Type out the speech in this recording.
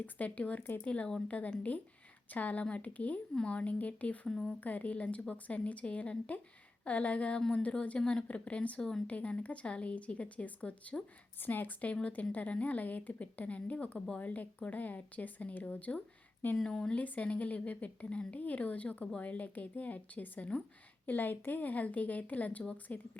6:30 వరకు అయితే ఇలా ఉంటుందండి. చాలా మటుకి మార్నింగే tiffin, curry, lunch box అన్నీ చేయాలంటే అలాగా ముందు రోజే మన ప్రిఫరెన్స్ ఉంటే కనుక చాలా ఈజీగా చేసుకోవచ్చు. స్నాక్స్ టైంలో తింటారని అలాగైతే పెట్టానండి. ఒక బాయిల్డ్ ఎగ్ కూడా యాడ్ చేశాను ఈరోజు. నిన్న ఓన్లీ శనగలు ఇవే పెట్టానండి. ఈరోజు ఒక బాయిల్డ్ ఎగ్ అయితే యాడ్ చేశాను. ఇలా అయితే హెల్తీగా అయితే లంచ్ బాక్స్ అయితే.